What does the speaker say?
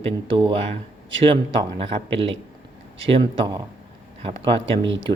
เป็นตัวเชื่อมต่อนะครับ เป็นเหล็กเชื่อมต่อนะครับ ก็จะมีจุด